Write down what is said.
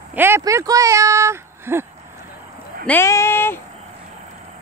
예, 뺄 거예요. 네.